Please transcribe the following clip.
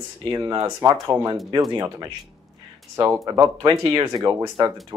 In smart home and building automation. So about 20 years ago, we started to